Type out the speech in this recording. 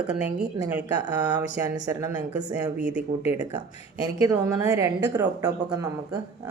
കൊടുക്കുന്നെങ്കിൽ നിങ്ങൾക്ക് ആവശ്യാനുസരണം നിങ്ങൾക്ക് വീതി കൂട്ടിയെടുക്കാം. എനിക്ക് തോന്നുന്നത് 2 ക്രോപ്പ് ടോപ്പൊക്കെ നമുക്ക്